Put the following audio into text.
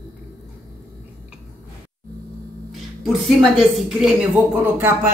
Por cima desse creme eu vou colocar